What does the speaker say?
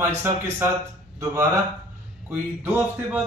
हाजी साहब के साथ दोबारा कोई 2 हफ्ते बाद।